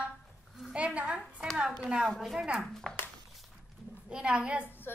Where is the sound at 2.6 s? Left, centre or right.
Centre.